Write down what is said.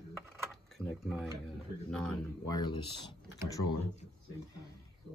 Connect my non-wireless controller.